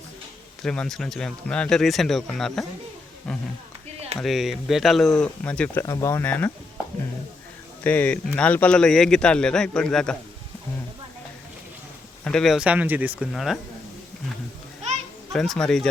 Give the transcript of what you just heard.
3 months నుంచి పెంపుతున్నారు. అంటే రీసెంట్గా కొన్నారా? మరి బేటాలు మంచి బాగున్నాయన్నా? అంటే నాలుగు పళ్ళలో ఏ గీత ఆడలేదా ఇప్పటిదాకా? అంటే వ్యవసాయం నుంచి తీసుకున్నాడా? ఫ్రెండ్స్, మరి.